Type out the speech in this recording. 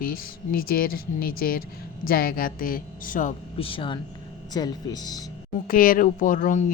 নিজের নিজের জায়গাতে সব ভীষণ সেলফিশ। মুখের উপর রঙিন।